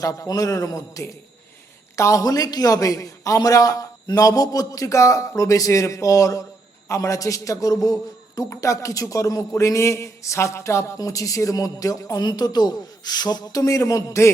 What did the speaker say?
6:15-র মধ্যে। তাহলে কি হবে, আমরা নবপত্রিকা প্রবেশের পর আমরা চেষ্টা করব টুকটাক কিছু কর্ম করে নিয়ে 7:25-এর মধ্যে অন্তত সপ্তমীর মধ্যে।